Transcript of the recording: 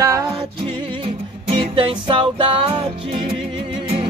Que tem saudade.